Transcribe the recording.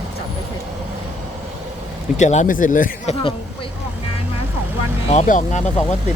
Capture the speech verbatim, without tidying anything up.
จับไม่เสร็จ ยังแกะร้านไม่เสร็จเลย เราไปออกงานมาสองวันไง อ๋อไปออกงานมาสองวันติด